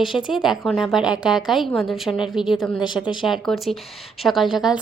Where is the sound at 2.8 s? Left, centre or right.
Centre.